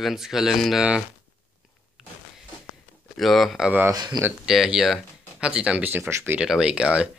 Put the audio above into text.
Adventskalender. Ja, aber der hier hat sich dann ein bisschen verspätet, aber egal.